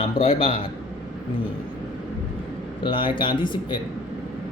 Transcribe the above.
300 บาท นี่ รายการที่ 11